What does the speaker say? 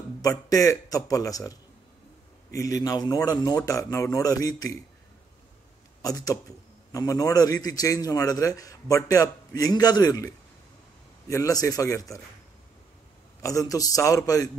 ಬಟ್ಟೆ ತಪ್ಪಲ್ಲ ಸರ್, ಇಲ್ಲಿ ನಾವು ನೋಡೋ ನೋಟ, ನಾವು ನೋಡೋ ರೀತಿ ಅದು ತಪ್ಪು. ನಮ್ಮ ನೋಡೋ ರೀತಿ ಚೇಂಜ್ ಮಾಡಿದ್ರೆ ಬಟ್ಟೆ ಹೆಂಗಾದ್ರೂ ಇರಲಿ, ಎಲ್ಲ ಸೇಫಾಗಿ ಇರ್ತಾರೆ. ಅದಂತೂ 1000 ರೂಪಾಯಿ.